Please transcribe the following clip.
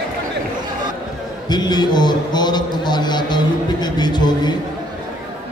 दिल्ली और गौरव कुमार यादव यूपी के बीच होगी।